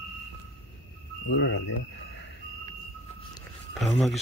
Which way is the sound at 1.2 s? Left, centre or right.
Left.